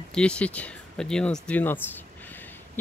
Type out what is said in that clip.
10, 11, 12.